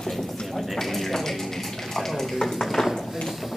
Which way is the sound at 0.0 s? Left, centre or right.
Centre.